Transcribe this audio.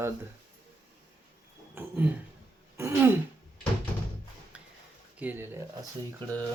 केलेलं आहे असं इकडं.